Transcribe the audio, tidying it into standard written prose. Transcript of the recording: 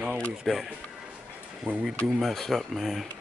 Always that when we do mess up, man,